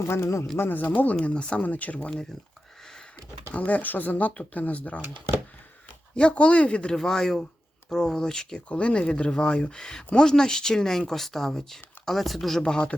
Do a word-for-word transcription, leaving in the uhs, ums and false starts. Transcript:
У мене, ну, в мене замовлення на саме на червоний вінок. Але що занадто, те не здраво. Я коли відриваю проволочки, коли не відриваю. Можна щільненько ставити, але це дуже багато.